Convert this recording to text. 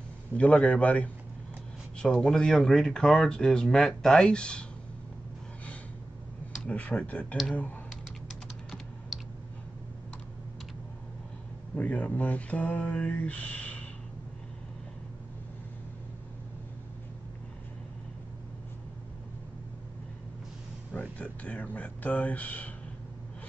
Good luck, everybody. So one of the ungraded cards is Matt Thaiss. Let's write that down. We got Matt Thaiss. Write that there, Matt Thaiss.